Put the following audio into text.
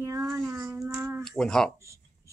牛奶吗？问号。